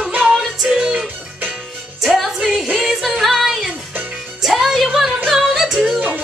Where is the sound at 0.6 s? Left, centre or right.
Centre.